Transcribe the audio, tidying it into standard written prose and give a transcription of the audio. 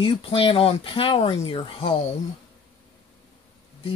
You plan on powering your home, the